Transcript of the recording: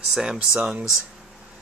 Samsung's.